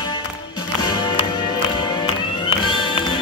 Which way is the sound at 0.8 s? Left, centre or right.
Centre.